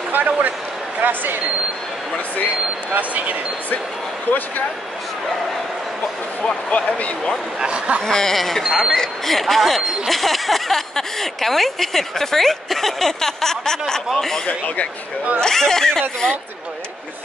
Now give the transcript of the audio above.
I don't want to. Can I sit in it? You want to sit? Can I sit in it? Sit. Of course you can. Whatever you want. You can have it. Can we? For free? I'll get killed. I'll do loads of marketing for you.